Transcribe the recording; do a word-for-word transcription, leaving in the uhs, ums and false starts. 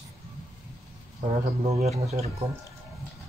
Para sa blower na sa aircon.